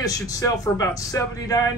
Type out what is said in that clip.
This should sell for about 79.